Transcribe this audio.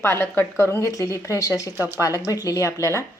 पालक कट करून घेतलेली, फ्रेश अशी पालक भेटलेली आपल्याला.